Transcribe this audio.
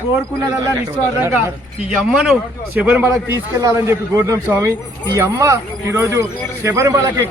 కోరుకున్నదల్లా నిస్వార్థంగా ఈ అమ్మను శబరిమలకు తీసుకెళ్లాలని చెప్పి కోరినాం స్వామి. ఈ అమ్మ ఈరోజు శబరిమలకి.